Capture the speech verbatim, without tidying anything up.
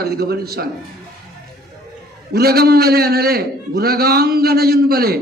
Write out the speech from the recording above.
ఇది గమనించాలి. ఉరగము వలె అనలే, ఉరగాంగనయున్ వలె.